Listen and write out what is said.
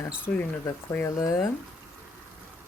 Suyunu da koyalım.